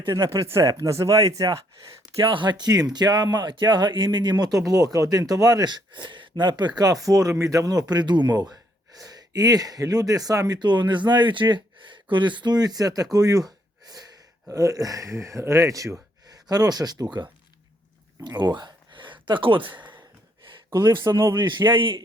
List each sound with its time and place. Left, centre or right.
0.1 s speech: right
2.2 s speech: right
10.6 s speech: right
14.5 s speech: right
21.0 s speech: right
21.3 s a man's voice: right